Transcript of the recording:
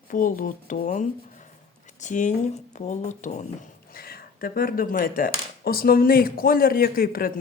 Полутон, тінь, полутон. Тепер думайте, основний колір який предмет?